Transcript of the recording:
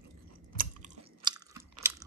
(no speech)